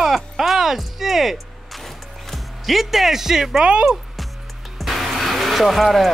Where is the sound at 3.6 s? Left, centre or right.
Centre.